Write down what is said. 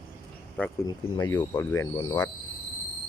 พระคุณขึ้นมาอยู่บริเวณบนวัด